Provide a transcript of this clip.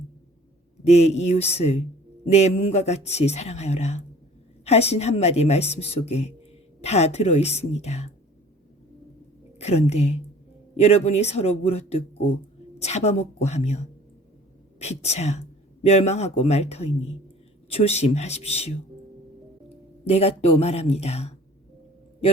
내 이웃을 내 몸과 같이 사랑하여라 하신 한마디 말씀 속에 다 들어 있습니다. 그런데 여러분이 서로 물어뜯고 잡아먹고 하면 피차 멸망하고 말터이니 조심하십시오. 내가 또 말합니다.